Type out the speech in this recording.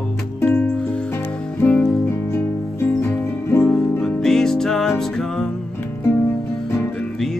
But these times come and these